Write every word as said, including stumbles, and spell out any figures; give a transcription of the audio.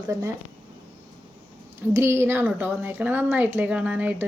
തന്നെ ഗ്രീനാണ് കേട്ടോ വന്നേക്കണേ. നന്നായിട്ടില്ലേ കാണാനായിട്ട്?